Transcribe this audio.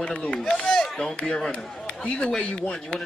Win or lose. Don't be a runner. Either way you won. You win.